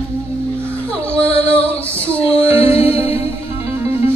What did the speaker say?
I went on swing.